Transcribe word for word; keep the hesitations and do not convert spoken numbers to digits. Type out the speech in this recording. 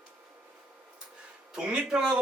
독립형하고.